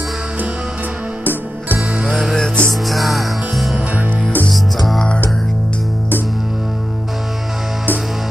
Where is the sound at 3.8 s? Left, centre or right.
Right.